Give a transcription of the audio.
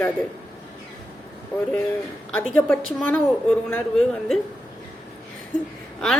ஒரு அதிகபட்சமான ஒரு உணர்வு வந்து.